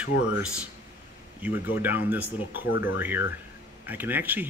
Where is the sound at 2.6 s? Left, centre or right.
Left.